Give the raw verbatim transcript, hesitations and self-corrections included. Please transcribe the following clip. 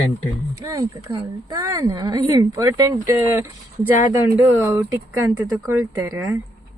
ಆಯ್ತು, ಕಲ್ತಾನ. ಇಂಪಾರ್ಟೆಂಟ್ ಜಾದೊಂಡು ಅವು ಟಿಕ್ ಅಂತ ತಕೊಳ್ತಾರೆ.